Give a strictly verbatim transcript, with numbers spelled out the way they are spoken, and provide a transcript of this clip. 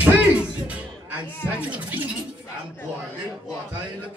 Peace and cider. I'm boiling water in the